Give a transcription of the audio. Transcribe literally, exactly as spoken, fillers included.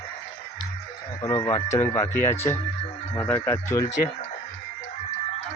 এখনও বাড়তে অনেক বাকি আছে, বাঁধার কাজ চলছে।